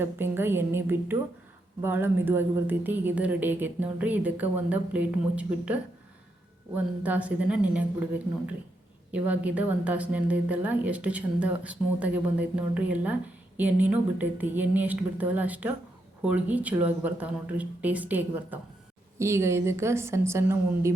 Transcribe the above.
ಸ್ಟಫಿಂಗ ಎಣ್ಣೆ ಬಿಟ್ಟು ಭಾಳ ಮಿದುವಾಗಿ ಬರ್ತೈತಿ. ಈಗ ಇದು ರೆಡಿ ಆಗೈತೆ ನೋಡ್ರಿ. ಇದಕ್ಕೆ ಒಂದು ಪ್ಲೇಟ್ ಮುಚ್ಚಿಬಿಟ್ಟು ಒಂದು ತಾಸು ಇದನ್ನು ನೆನೆಯಕ್ಕೆ ಬಿಡ್ಬೇಕು ನೋಡ್ರಿ. ಇವಾಗ ಇದು ಒಂದು ತಾಸು ನೆನೆದೈತಲ್ಲ, ಎಷ್ಟು ಚಂದ ಸ್ಮೂತಾಗಿ ಬಂದೈತೆ ನೋಡ್ರಿ. ಎಲ್ಲ ಎಣ್ಣೆನೂ ಬಿಟ್ಟೈತಿ. ಎಣ್ಣೆ ಎಷ್ಟು ಬಿಡ್ತಾವಲ್ಲ ಅಷ್ಟು ಹೋಳ್ಗೆ ಚಲೋ ಆಗಿ ಬರ್ತಾವೆ ನೋಡ್ರಿ, ಟೇಸ್ಟಿಯಾಗಿ ಬರ್ತಾವೆ. ಈಗ ಇದಕ್ಕೆ ಸಣ್ಣ ಸಣ್ಣ ಉಂಡೆ.